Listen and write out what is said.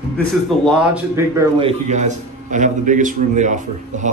This is the lodge at Big Bear Lake, you guys. I have the biggest room they offer, the